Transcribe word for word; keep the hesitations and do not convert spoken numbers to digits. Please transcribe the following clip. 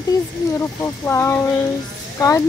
These beautiful flowers. Garden.